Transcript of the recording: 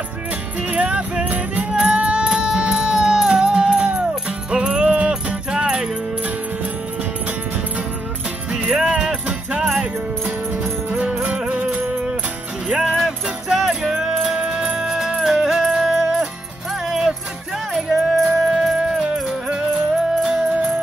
The eye of the tiger. The eye of the tiger. The eye of the tiger. Eye of the tiger.